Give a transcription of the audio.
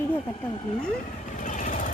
Video cut అవ్వకుండా.